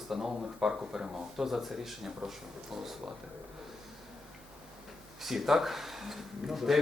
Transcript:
Встановлених в парку Перемоги. Хто за це рішення, прошу голосувати. Всі, так? Ну, да.